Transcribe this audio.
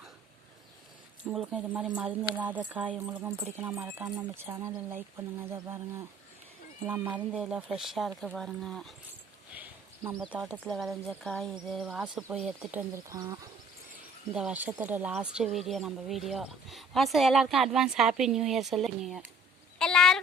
உங்களுக்கும் இது மாதிரி மருந்து இல்லாத காய் உங்களுக்கும் பிடிக்கலாம். மறக்காமல் நம்ம சேனலை லைக் பண்ணுங்கள். இதை பாருங்கள், எல்லாம் மருந்து எல்லாம் ஃப்ரெஷ்ஷாக இருக்குது பாருங்கள். நம்ம தோட்டத்தில் விளைஞ்ச காய் இது. வாசு போய் எடுத்துகிட்டு வந்திருக்கான். இந்த வருஷத்தோட லாஸ்ட்டு வீடியோ நம்ம வீடியோ. வாசு, எல்லாருக்கும் advance happy new year சொல்லு. நியூ இயர் எல்லாருக்கும்.